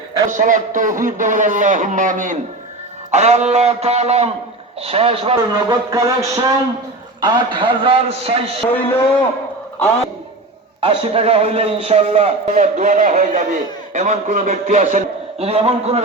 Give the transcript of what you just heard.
সালাত তৌফিক দেবেন, আল্লাহুম্মা আমিন। আয় আল্লাহ তাআলা, শেষবার নগদ কালেকশন 8,400 হইল, 80 টাকা হইলে ইনশাআল্লাহ দোয়াটা হয়ে যাবে। এমন কোন ব্যক্তি আছেন? যদি এমন কোন